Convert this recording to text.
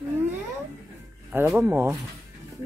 Ne? Araba mı o?